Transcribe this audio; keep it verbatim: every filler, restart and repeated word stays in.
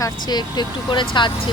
ছাড়ছে, একটু একটু করে ছাড়ছে।